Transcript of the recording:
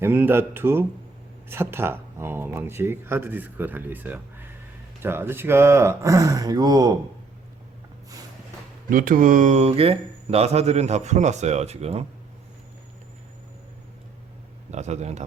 M.2 SATA 방식 하드디스크가 달려 있어요. 자, 아저씨가 요 노트북에 나사들은 다 풀어놨어요. 지금 나사들은 다.